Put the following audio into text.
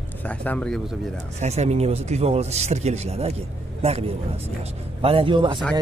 81 ga bo'lsa beramiz. 80 mingga bo'lsa telefon qilsa shishtir kelishiladi aka. Naqd berib yuborasiz, yaxshi. Variant yo'qmi? Asaka?